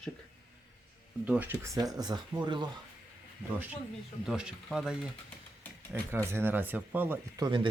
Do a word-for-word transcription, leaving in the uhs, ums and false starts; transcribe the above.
Дощик все захмурило, дощик, дощик падає, якраз генерація впала, і то він десь.